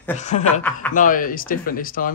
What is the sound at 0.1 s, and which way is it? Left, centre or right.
Speech, left.